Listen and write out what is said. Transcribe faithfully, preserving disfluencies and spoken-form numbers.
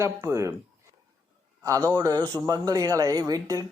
சிறப்பு. அதோடு சுமங்கலிகளை வீட்டிற்கு.